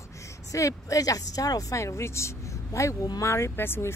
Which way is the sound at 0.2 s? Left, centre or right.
Left.